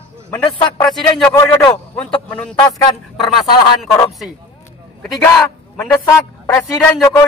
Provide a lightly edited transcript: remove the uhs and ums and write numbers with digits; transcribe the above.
Mendesak Presiden Joko Widodo untuk menuntaskan permasalahan korupsi. Ketiga, mendesak Presiden Joko